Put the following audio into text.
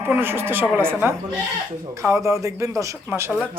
সম্পূর্ণ সুস্থ সবল আছে না? সম্পূর্ণ সুস্থ সবল। খাওয়া দাওয়া দেখবেন দর্শক মাশাআল্লাহ।